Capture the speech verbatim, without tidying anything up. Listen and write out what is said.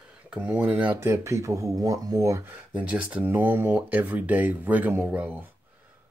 Good morning out there, people who want more than just the normal everyday rigmarole.